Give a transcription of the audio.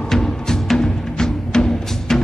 (no speech)